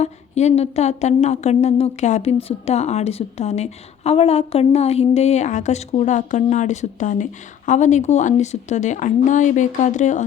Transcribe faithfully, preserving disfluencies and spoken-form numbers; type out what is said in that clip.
ಎನ್ನುತ್ತಾ ತನ್ನ ಕಣ್ಣನ್ನು ಕ್ಯಾಬಿನ್ ಸುತ್ತ ಆಡಿಸುತ್ತಾನೆ. ಅವಳ ಕಣ್ಣ ಹಿಂದೆಯೇ ಆಗಸ್ಟ್ ಕೂಡ ಕಣ್ಣಾಡಿಸುತ್ತಾನೆ. ಅವನಿಗೂ ಅನ್ನಿಸುತ್ತದೆ, ಅಣ್ಣ ಬೇಕಾದರೆ.